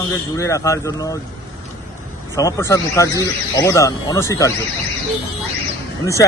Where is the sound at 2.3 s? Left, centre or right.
Centre.